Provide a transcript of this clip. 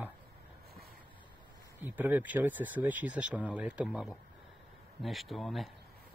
I prve pčelice su već izašle na leto malo. Nešto one.